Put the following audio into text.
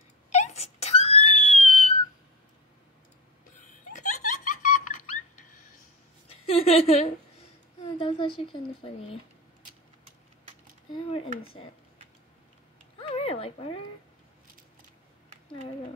It's time! Oh, that was actually kind of funny. And we're innocent. I don't really like murder. I don't know.